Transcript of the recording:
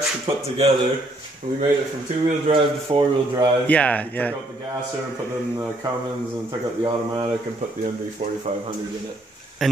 To put together. We made it from two-wheel drive to four-wheel drive. We took out the gasser and put in the Cummins and took out the automatic and put the NV4500 in it. And